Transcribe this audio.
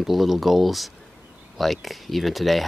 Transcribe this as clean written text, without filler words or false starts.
Little goals, like even today.